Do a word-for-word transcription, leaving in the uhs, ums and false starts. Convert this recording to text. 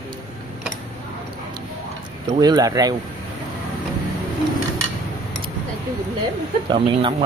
Chủ yếu là rau. Cho miếng nấm.